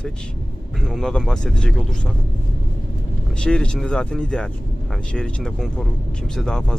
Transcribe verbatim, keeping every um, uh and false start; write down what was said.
Onlardan bahsedecek olursak, hani şehir içinde zaten ideal. Hani şehir içinde konforu kimse daha fazla.